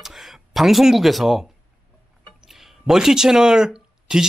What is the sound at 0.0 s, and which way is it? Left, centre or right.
Speech, centre.